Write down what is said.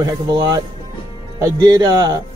A heck of a lot. I did.